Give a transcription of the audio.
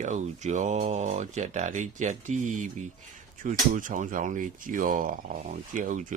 က်ဥကြော်ကြက်တာလေးကြက်တီးပြီးချိုးချိုးချောင်းချောင်းလေးကြော်အောင်ကြက်ဥကြေ